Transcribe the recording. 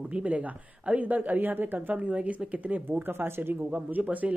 भी मिलेगा। अभी इस बार अभी यहाँ पे कंफर्म नहीं हुआ है कि इसमें कितने वोल्ट का फास्ट चार्जिंग होगा। मुझे पर्सनली।